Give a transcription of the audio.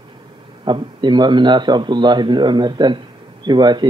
İmam-ı Nafi Abdullah ibn Ömer'den rivayet.